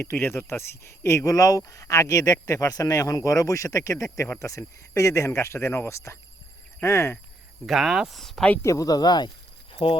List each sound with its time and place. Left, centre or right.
0.0 s speech: left
7.7 s speech: centre
8.6 s speech: left